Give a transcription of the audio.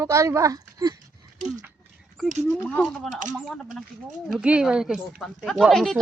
Kali ba? Kay Ginoo ko. Mga na ba na, mga na ba nang tigo? Lagi, kay. Wa mo.